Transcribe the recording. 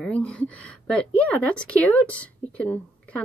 But yeah, that's cute. You can kind